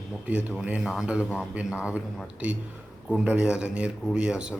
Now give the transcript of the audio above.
மூட்டிய தூணே நாண்டலு பாம்பின் நாவில் உணர்த்தி குண்டலி அதனீர் கூடிய அசவு.